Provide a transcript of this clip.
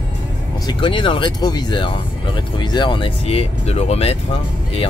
On s'est cogné dans le rétroviseur. Le rétroviseur, on a essayé de le remettre et